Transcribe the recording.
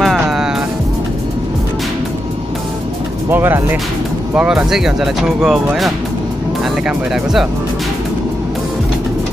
बगर हाल्ने, बगर भन्छ के भन्छ यसलाई, छेउको अब होइन, हाल्ने काम भइरहेको छ।